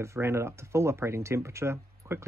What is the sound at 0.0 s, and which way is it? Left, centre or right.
Speech, right.